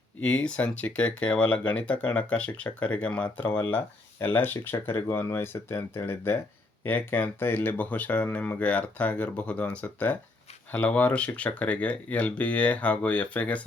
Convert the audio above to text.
ಈ ಸಂಚಿಕೆ ಕೇವಲ ಗಣಿತ ಗಣಕ ಶಿಕ್ಷಕರಿಗೆ ಮಾತ್ರವಲ್ಲ, ಎಲ್ಲ ಶಿಕ್ಷಕರಿಗೂ ಅನ್ವಯಿಸುತ್ತೆ ಅಂತೇಳಿದ್ದೆ. ಏಕೆ ಅಂತ ಇಲ್ಲಿ ಬಹುಶಃ ನಿಮಗೆ ಅರ್ಥ ಆಗಿರಬಹುದು ಅನಿಸುತ್ತೆ. ಹಲವಾರು ಶಿಕ್ಷಕರಿಗೆ LBA ಹಾಗೂ FAಗೆ.